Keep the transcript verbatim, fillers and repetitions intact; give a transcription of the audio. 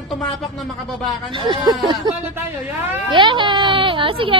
Tumapak na makababa ka na. Baba na tayo, yan! Yay! Oh, sige.